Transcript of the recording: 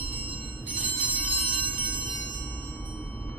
(no speech)